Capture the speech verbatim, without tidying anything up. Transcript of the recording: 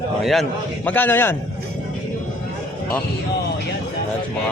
Oh, yan. Magkano yan? Oh. Yan, sa mga